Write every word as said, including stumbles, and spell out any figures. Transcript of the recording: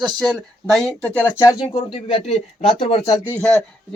असेल नाही तर त्याला चार्जिंग करून ती बॅटरी रात्रभर चालते. ह्या.